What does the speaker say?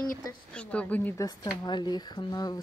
Чтобы не доставали их. Но.